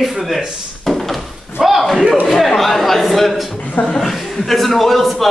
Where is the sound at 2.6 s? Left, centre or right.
Centre.